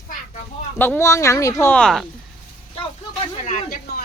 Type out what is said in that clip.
บักม่วงหยังนี่พ่อ เจ้าคือบ่ฉลาดจักหน่อ